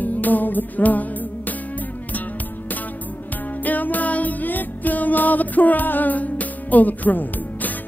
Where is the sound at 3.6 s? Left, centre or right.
Left.